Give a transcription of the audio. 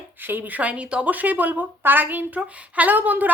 সেই বিষয় নিয়ে তো অবশ্যই বলবো, তার আগে ইন্ট্রো। হ্যালো বন্ধুরা।